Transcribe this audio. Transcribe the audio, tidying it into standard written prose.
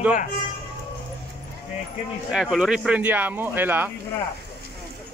Eccolo, riprendiamo, è là.